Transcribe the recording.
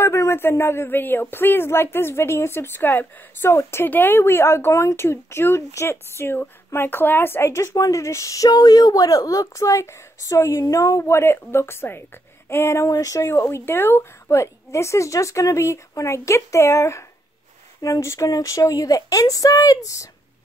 Corbin with another video. Please like this video and subscribe. So today we are going to Jiu-Jitsu, my class. I just wanted to show you what it looks like so you know what it looks like. And I want to show you what we do, but this is just going to be when I get there, and I'm just going to show you the insides.